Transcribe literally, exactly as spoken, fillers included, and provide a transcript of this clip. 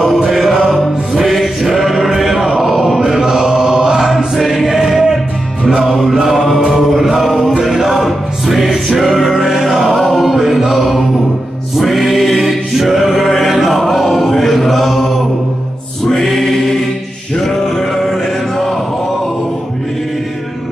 Below, sweet sugar in the hole below. I'm singing low, low, low below, sweet sugar in the hole below, sweet sugar in the hole below, sweet sugar in the hole below.